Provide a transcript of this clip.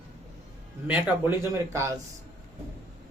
মেটাবলিজমের কাজ।